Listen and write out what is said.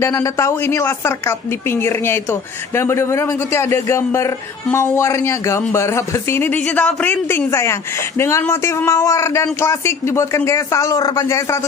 Dan Anda tahu ini laser cut di pinggirnya itu. Dan benar-benar mengikuti ada gambar mawarnya. Gambar apa sih ini, digital printing sayang. Dengan motif mawar dan klasik dibuatkan gaya salur panjangnya 100.